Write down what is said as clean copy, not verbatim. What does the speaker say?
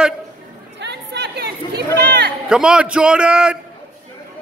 10 seconds. Keep it up. Come on, Jordan.